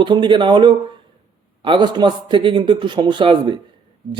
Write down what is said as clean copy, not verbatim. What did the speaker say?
প্রথম দিকে না হলেও আগস্ট মাস থেকে কিন্তু একটু সমস্যা আসবে।